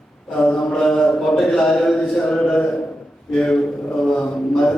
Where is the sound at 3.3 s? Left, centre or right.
Centre.